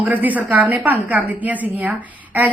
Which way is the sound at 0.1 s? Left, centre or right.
Right.